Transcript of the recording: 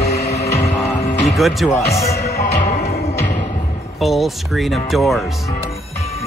Be good to us. Full screen of doors.